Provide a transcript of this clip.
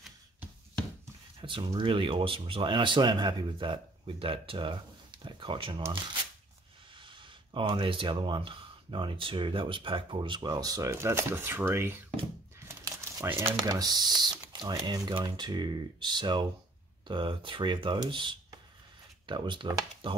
Had some really awesome results, and I still am happy with that Cotchin one. Oh, and there's the other one, 92. That was pack pulled as well. So that's the three. I am going to sell the three of those. That was the whole.